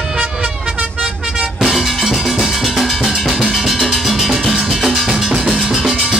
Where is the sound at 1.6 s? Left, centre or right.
Centre.